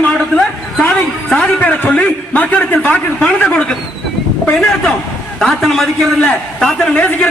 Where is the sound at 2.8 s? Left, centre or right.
Left.